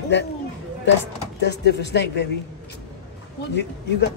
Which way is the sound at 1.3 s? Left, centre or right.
Left.